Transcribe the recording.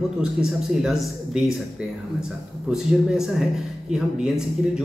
हो तो उसके हिसाब से इलाज दे ही सकते हैं हम ऐसा। तो प्रोसीजर में ऐसा है कि हम डीएनसी के लिए जो